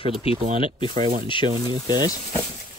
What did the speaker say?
For the people on it before I went and showing you guys.